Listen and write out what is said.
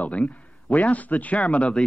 Building, we asked the chairman of the